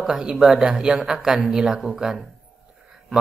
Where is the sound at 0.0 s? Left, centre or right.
Centre.